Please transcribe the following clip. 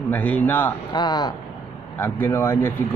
Mahina. Ang ginawa niya siguro.